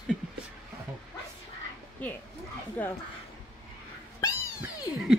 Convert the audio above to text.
Yeah, go.